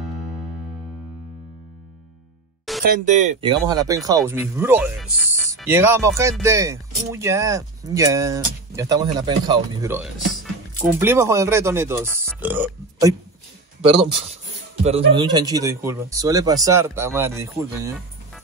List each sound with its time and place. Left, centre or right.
2.8 s speech: right; by 13.1 s centre
13.7 s speech: centre